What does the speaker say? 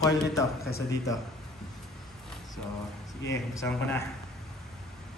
Coil nito kaysa dito. So, sige, buksan ko na.